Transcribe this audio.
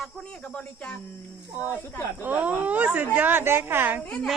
ผู้นี้ก็บริจาค โอ้ สุดยอด โอ้ สุดยอดเลยค่ะคุณแม่